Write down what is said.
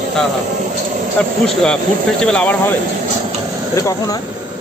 হ্যাঁ হ্যাঁ। আর food festival আবার হবে? এটা কখন হয়?